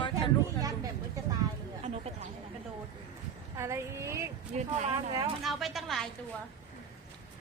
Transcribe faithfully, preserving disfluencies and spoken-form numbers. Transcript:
ทะลุ ยัดแบบว่าจะตายเลยอะ อนุไปถ่ายให้หน่อย กระโดด อะไรอีก ยืนถ่ายให้หน่อย มันเอาไปตั้งหลายตัว